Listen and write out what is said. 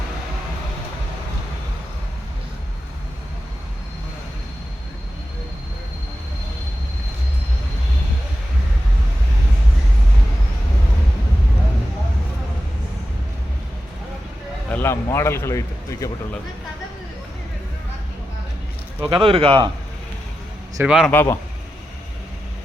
எல்லாம் மாடல்கள் வைக்கப்பட்டுள்ளது. ஓ, கதவு இருக்கா? சரி வாரம் பார்ப்போம்.